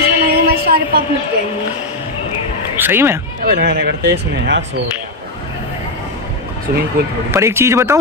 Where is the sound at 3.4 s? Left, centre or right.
Right.